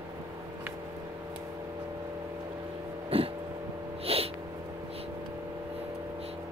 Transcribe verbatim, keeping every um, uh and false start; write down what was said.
(no speech)